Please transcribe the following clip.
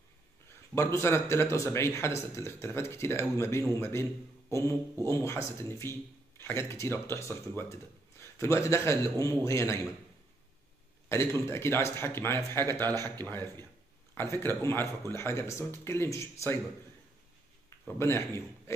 برضه سنة 73 حدثت الاختلافات كتيرة قوي ما بينه وما بين أمه، وأمه حست إن في حاجات كتيرة بتحصل في الوقت ده. في الوقت دخل لأمه وهي نايمة، قالت له أنت أكيد عايز تحكي معايا في حاجة، تعالى حكي معايا فيها. على فكرة الأم عارفة كل حاجة بس ما بتتكلمش، سايبة، ربنا يحميهم.